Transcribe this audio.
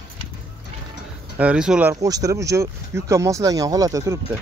Resorlar qo'shtirib, o'sha yukka moslangan holatda turibdi.